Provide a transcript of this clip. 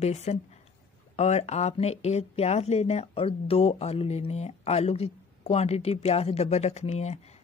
बेसन। और आपने एक प्याज लेना है और 2 आलू लेने हैं। आलू की क्वांटिटी प्याज से डबल रखनी है।